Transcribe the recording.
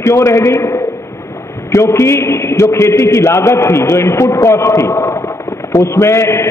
क्यों रह गई? क्योंकि जो खेती की लागत थी, जो इनपुट कॉस्ट थी, उसमें।